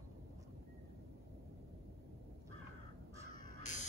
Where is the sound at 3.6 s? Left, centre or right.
Left.